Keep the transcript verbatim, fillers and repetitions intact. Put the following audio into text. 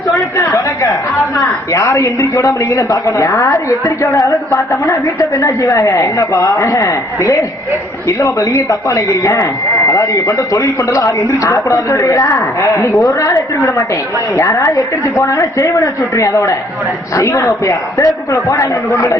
சொணக்கம். சொணக்க. ஆமா. யாரை எந்திரிக்க விடாம நீங்க தான் பார்க்கணும். யாரு எத்திரிக்க விடாத அளவுக்கு பார்த்தோம்னா வீட்டை போய் என்ன செய்வாங்க? என்னப்பா? ஆஹ். இல்ல இல்ல மாப்பிள, நீங்க தப்பா நினைக்கிறீங்க. ஆ. அதான் நீங்க பண்ற தொழில் பண்றது யாரும் எந்திரிச்சு போக கூடாதுன்னு சொல்றீங்களா? ஆ. இன்னைக்கு ஒரு நாள் எத்திரிக்க விட மாட்டேன். யாராவது எத்திரிச்சு போனாங்கன்னா செய்வனை வச்சு விட்டுருவேன். அதோட செய்வன வைப்பையா? தேக்குக்குள்ள கோடாங்கி கொண்டு.